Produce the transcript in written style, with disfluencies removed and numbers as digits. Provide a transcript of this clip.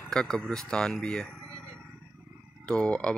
का कब्रिस्तान भी है। तो अब।